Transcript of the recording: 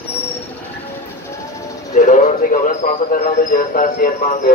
Jalur 13 masuk ke tujuan stasiun Mangga.